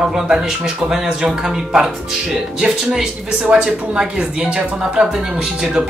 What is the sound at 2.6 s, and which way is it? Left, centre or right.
Speech, centre.